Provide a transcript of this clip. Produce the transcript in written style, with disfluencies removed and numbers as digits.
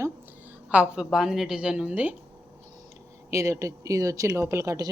Half bandhani design ఉంది. ఇది వచ్చి లోపల కట్టు.